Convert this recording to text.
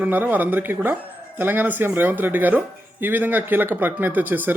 ఉన్నారో వారందరికీ కూడా తెలంగాణ సీఎం రేవంత్ రెడ్డి గారు ఈ విధంగా కీలక ప్రకటన అయితే చేశారు.